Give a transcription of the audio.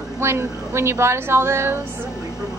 When you bought us all those?